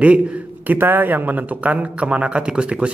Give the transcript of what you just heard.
Jadi kita yang menentukan kemanakah tikus-tikus.